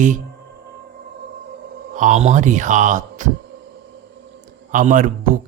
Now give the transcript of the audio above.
আমারই হাত আমার বুক।